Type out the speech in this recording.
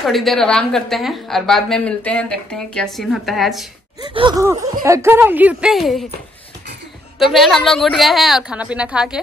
थोड़ी देर आराम करते हैं और बाद में मिलते हैं, देखते हैं क्या सीन होता है आज। अगर हम गिरते हैं। तो फ्रेंड हम लोग उठ गए हैं और खाना पीना खा के।